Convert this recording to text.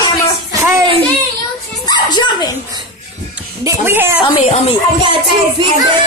Hey. Stop jumping. We got two big.